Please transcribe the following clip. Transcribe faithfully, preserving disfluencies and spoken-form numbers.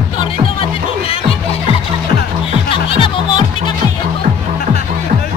Sorry to kasi pumangit. Tangina mo, korte ka ngayon.